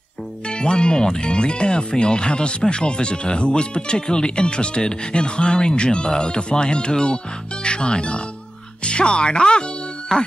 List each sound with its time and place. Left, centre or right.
0.5 s speech: left
10.1 s speech: centre